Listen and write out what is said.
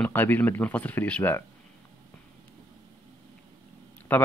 من قبيل المد المنفصل في الإشباع. طبعا.